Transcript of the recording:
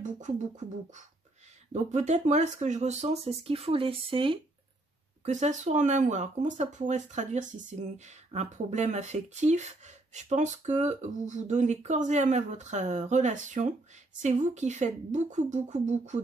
Beaucoup, beaucoup, beaucoup. Donc peut-être, moi, ce que je ressens, c'est ce qu'il faut laisser, que ça soit en amour. Alors, comment ça pourrait se traduire si c'est un problème affectif? Je pense que vous vous donnez corps et âme à votre relation. C'est vous qui faites beaucoup, beaucoup, beaucoup.